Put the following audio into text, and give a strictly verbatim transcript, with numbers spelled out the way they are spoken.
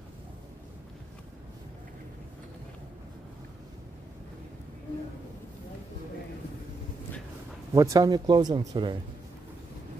What time you closing today?